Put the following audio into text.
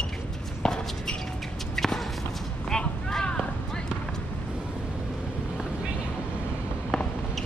Out.